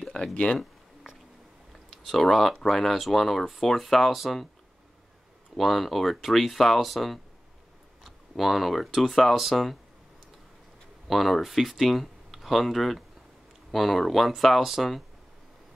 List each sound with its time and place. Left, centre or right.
0.1 s speech: left
2.0 s speech: centre
5.6 s speech: centre
8.4 s speech: centre
11.1 s speech: centre